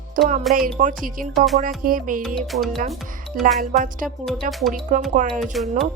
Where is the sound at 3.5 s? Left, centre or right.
Right.